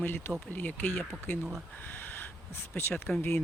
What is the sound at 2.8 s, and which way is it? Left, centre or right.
Speech, left.